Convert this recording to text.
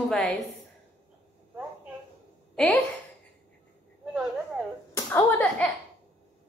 Voice. Eh? I wanna.